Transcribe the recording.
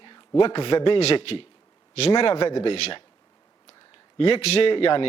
Wek vebêjekî ji me re vedibêje. Yek jê yanî.